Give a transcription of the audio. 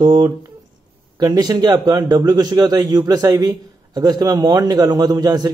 तो कंडीशन क्या आपका, W equal क्या होता है, u plus I V. अगर इसका मैं मॉड निकालूंगा तो मुझे आंसर।